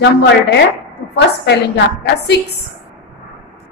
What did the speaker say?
Jumbled है, तो first spelling आपका 6।